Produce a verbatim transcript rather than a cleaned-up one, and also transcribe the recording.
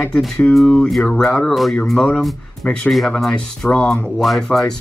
Connected to your router or your modem. Make sure you have a nice strong Wi-Fi.